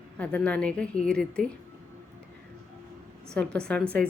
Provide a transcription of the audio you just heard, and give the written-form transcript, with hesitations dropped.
ಅದನ್ನು ನಾನೀಗ ಈ ರೀತಿ ಸ್ವಲ್ಪ ಸಣ್ಣ ಸೈಜ್.